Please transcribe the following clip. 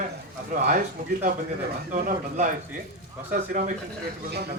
ಅದ್ರ ಆಯುಷ್ ಮುಗಿತಾ ಬಂದಿದ್ದಾವೆ. ಅಂಥವನ್ನ ಬದಲಾಯಿಸಿ ಹೊಸ ಸಿರಾಮಿಕ್ ಇನ್ಸುಲೇಟರ್ಗಳನ್ನ.